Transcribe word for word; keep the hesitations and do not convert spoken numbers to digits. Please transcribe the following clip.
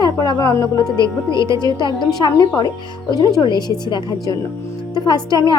তারপর আবার অন্যগুলোতে দেখবো। তো এটা যেহেতু একদম সামনে পড়ে, ওই জন্য চলে এসেছি দেখার জন্য। তো ফার্স্টে আমি।